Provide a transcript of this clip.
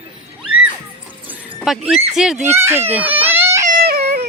Bak ittirdi ittirdi.